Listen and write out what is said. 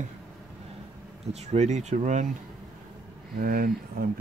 It's ready to run, and I'm